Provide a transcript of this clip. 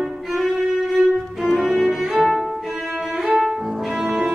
(no speech)